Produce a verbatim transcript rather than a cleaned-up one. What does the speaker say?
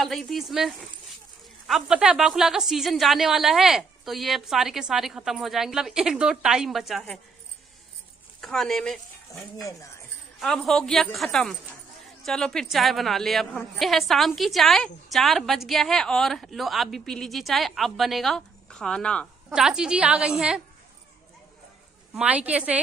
डाल रही थी इसमें। अब पता है बाखुला का सीजन जाने वाला है, तो ये अब सारे के सारे खत्म हो जाएंगे। मतलब एक दो टाइम बचा है खाने में, अब हो गया खत्म। चलो फिर चाय बना ले अब हम। ये है शाम की चाय, चार बज गया है और लो आप भी पी लीजिए चाय। अब बनेगा खाना। चाची जी आ गई हैं मायके से।